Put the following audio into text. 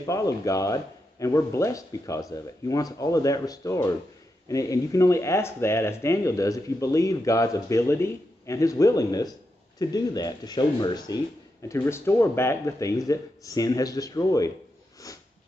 Followed God and were blessed because of it. He wants all of that restored. And you can only ask that, as Daniel does, if you believe God's ability and his willingness to do that, to show mercy and to restore back the things that sin has destroyed.